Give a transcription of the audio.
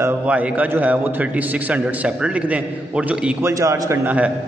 Y का जो है वो 3600 सेपरेट लिख दें और जो इक्वल चार्ज करना है।